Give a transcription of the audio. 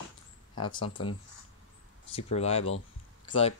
have something super reliable. Because I